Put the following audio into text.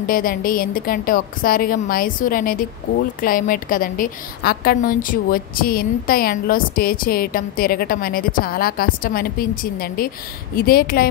ఉండేదండి. ఎందుకంటే ఒక్కసారిగా మైసూర్ అనేది కూల్ క్లైమేట్ కదండి. అక్కడ నుంచి వచ్చి ఇంత ఎండలో స్టే చేయటం, తిరగటం అనేది చాలా కష్టం అనిపించిందండి. ఇదే.